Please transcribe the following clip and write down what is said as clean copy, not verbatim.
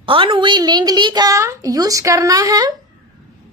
Unwillingly का use करना है।